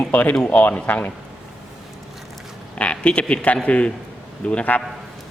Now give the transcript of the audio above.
เปิดให้ดู on อีกครั้งหนึ่ง ที่จะผิดกันคือดูนะครับ